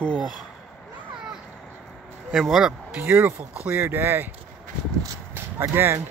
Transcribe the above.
Cool. And what a beautiful clear day. Again,